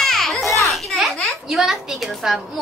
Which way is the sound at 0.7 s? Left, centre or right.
Centre.